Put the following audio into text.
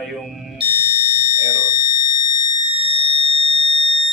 Yung error.